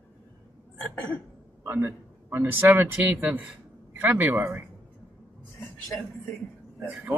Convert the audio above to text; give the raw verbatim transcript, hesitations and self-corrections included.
On the on the seventeenth of February. Seventeenth.